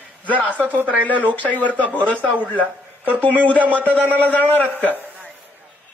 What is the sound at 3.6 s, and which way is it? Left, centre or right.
Speech, right.